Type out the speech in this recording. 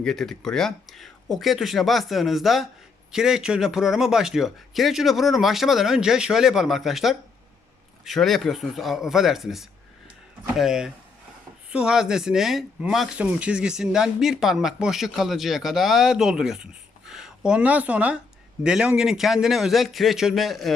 Getirdik buraya. OK tuşuna bastığınızda kireç çözme programı başlıyor. Kireç çözme programı başlamadan önce şöyle yapalım arkadaşlar. Şöyle yapıyorsunuz, affedersiniz. Su haznesini maksimum çizgisinden bir parmak boşluk kalıncaya kadar dolduruyorsunuz. Ondan sonra DeLonghi'nin kendine özel kireç çözme